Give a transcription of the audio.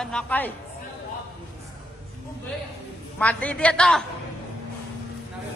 ណកអីមកទីទៀតតោះ។